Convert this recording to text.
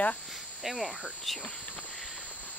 They won't hurt you.